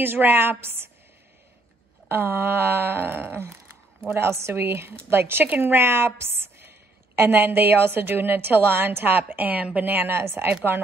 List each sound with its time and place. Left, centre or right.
0.0 s a woman's voice: right
2.0 s a woman's voice: right